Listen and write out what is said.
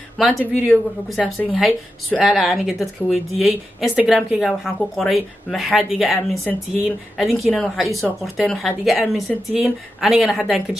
Maanta videoga wuxuu ku saabsan yahay su-aal aan aniga dadka weydiiyey. Instagramkayga waxaan ku qoray "Maxaad iga aaminsan tihiin?" Adinkiinan waxaa iisoo qorteen waxaad iga aaminsan tihiin, anigana haddaan ka.